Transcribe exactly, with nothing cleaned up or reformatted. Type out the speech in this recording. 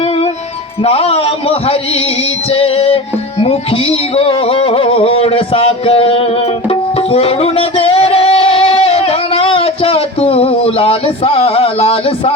नाम हरीचे मुखी गोड साखर. सोडून दे रे धनाच्या तू लालसा, लालसा.